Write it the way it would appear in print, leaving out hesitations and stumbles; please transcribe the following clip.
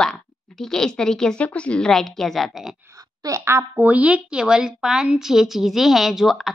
ठीक है, इस तरीके से कुछ राइट किया जाता है। तो आपको ये केवल 5-6 चीज़ें हैं जो।